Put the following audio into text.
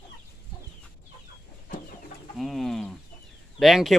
แดงเข